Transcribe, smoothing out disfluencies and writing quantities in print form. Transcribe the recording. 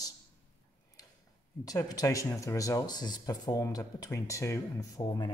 Interpretation of the results is performed at between 2 and 4 minutes.